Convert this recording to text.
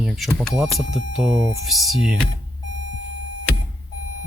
Якщо поклацати, то всі.